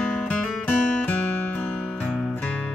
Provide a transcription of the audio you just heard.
(no speech)